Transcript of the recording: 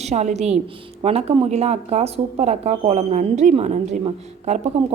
ஷாலினி வணக்கம் முகிலா அக்கா, சூப்பர் அக்கா கோலம். நன்றிம்மா நன்றிம்மா. கற்பகம்.